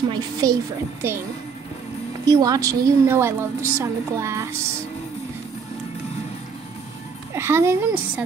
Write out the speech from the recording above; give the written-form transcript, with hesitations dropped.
My favorite thing. If you watch me, you know I love the sound of glass. Have I even said